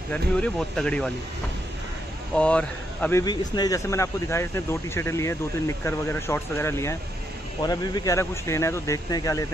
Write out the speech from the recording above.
गर्मी हो रही है बहुत तगड़ी वाली। और अभी भी इसने, जैसे मैंने आपको दिखाया, इसने 2 टी शर्टें ली हैं, 2-3 निक्कर वगैरह शॉर्ट्स वगैरह लिए हैं। और अभी भी कह रहा है कुछ लेना है, तो देखते हैं क्या लेते हैं।